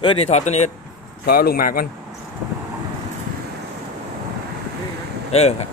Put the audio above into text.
เออนี่ถอดตัวนี้ถอดเอาลูกหมากมัน เออ